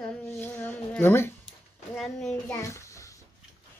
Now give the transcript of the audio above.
Yummy?